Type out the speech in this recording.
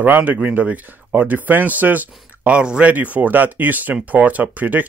Around the Grindavik. Our defenses are ready for that eastern part of